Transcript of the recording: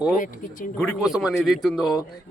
గుడి కోసం అనేది ఏదైతుందో.